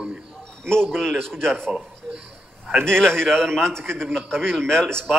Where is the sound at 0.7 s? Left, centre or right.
Centre.